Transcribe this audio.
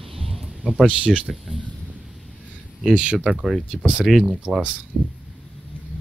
Ну, почти что. Есть еще такой, типа, средний класс.